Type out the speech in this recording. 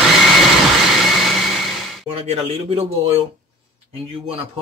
You want to get a little bit of oil and you want to